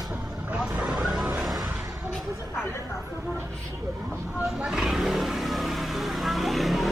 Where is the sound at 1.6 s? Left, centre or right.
Centre.